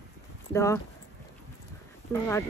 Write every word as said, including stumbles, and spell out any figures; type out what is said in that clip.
Да. Ну ладно.